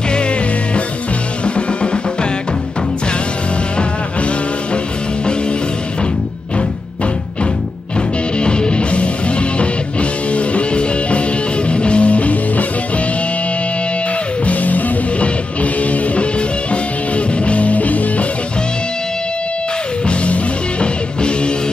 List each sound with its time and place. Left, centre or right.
8.4 s music: left
14.4 s music: left
20.8 s music: left